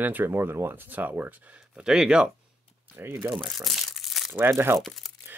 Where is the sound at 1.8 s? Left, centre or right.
Centre.